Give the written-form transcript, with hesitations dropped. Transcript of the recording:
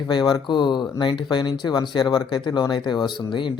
5 వరకు, 95 నుంచి 1 CR వరకు అయితే లోన్ అయితే వస్తుంది.